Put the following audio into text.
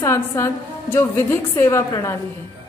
साथ साथ जो विधिक सेवा प्रणाली है।